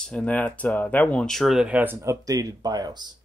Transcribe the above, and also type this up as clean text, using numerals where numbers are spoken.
And that will ensure that it has an updated BIOS.